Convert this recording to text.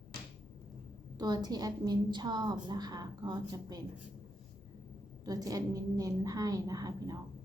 ตัวที่แอดมินชอบนะคะ ก็จะเป็น ตัวที่แอดมินเน้นให้นะคะพี่น้อง